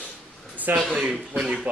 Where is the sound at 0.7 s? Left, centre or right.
Right.